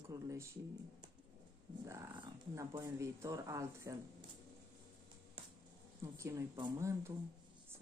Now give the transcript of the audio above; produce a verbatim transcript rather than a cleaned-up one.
Lucrurile și, da, înapoi în viitor, altfel. Nu chinui pământul.